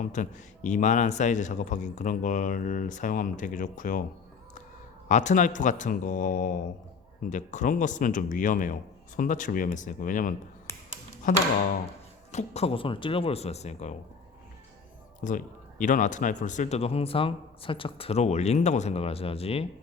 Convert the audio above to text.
아무튼 이만한 사이즈 작업하기 그런 걸 사용하면 되게 좋고요. 아트나이프 같은 거 근데 그런 거 쓰면 좀 위험해요. 손 다칠 위험이 있으니까. 왜냐면 하다가 푹 하고 손을 찔러버릴 수가 있으니까요. 그래서 이런 아트나이프를 쓸 때도 항상 살짝 들어 올린다고 생각을 하셔야지.